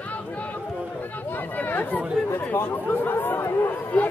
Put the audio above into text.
Jetzt komm.